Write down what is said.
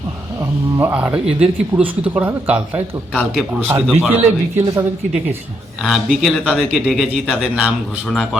আর এদের কি পুরস্কৃত করা হবে কাল, তাই তো? কালকে পুরস্কৃত করা হবে। বিকেলে তাদের কি ডেকেছি? হ্যাঁ, বিকেলে তাদেরকে ডেকেছি, তাদের নাম ঘোষণা করা।